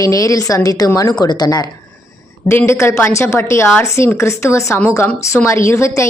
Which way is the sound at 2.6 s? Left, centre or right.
Left.